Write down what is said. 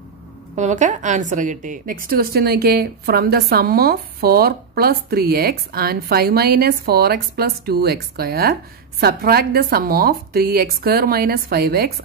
അപ്പോൾ നമുക്ക് answer കിട്ടി. Next question നോക്കിയേ. From the sum of 4 plus 3x and 5 minus 4x plus 2x square, subtract the sum of 3x square minus 5x.